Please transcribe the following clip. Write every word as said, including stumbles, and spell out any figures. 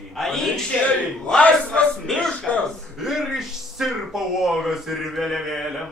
Anykščiai, laisvas miškas! Ir išsirpo uogos ir vėliavėlėm.